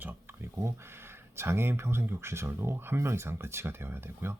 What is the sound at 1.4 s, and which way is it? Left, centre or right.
Speech, right.